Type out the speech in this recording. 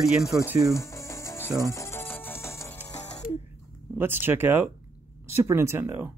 Info too. So let's check out Super Nintendo.